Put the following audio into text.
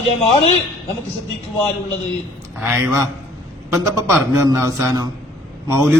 കാര്യമാണ് നമുക്ക് ശ്രദ്ധിക്കുവാനുള്ളത്. ആയിവാ, ഇപ്പൊ എന്താ പറഞ്ഞു വന്ന അവസാനം? മൗലിദ്.